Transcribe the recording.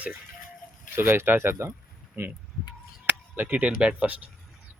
So guys, toss చేద్దాం. Lucky tail bat first.